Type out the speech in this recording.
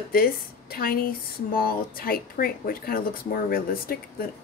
This tiny, small, tight print, which kind of looks more realistic than